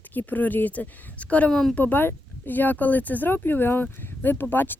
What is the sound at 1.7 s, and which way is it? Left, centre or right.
Speech, left.